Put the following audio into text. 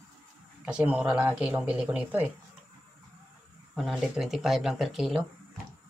Kasi mura lang ang kilong bili ko nito eh. 125 lang per kilo.